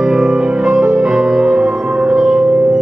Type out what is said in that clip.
(no speech)